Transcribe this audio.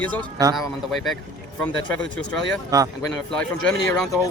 Years old, and now I'm on the way back from the travel to Australia. And when I fly from Germany around the whole